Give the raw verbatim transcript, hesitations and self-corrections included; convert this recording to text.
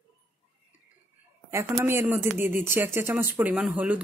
এখন আমি এর মধ্যে দিয়ে দিচ্ছি এক চা চামচ পরিমাণ হলুদ।